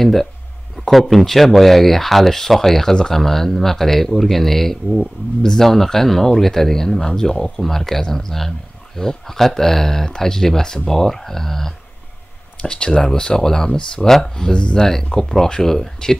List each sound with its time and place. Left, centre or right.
0.0 s speech: centre
12.6 s speech: left
14.3 s speech: left